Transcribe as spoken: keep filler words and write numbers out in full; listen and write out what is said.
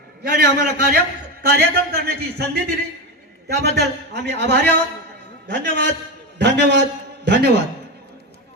यांनी आम्हाला कार्य कार्यक्रम करण्याची संधी दिली, त्याबद्दल आम्ही आभारी आहोत. धन्यवाद, धन्यवाद, धन्यवाद.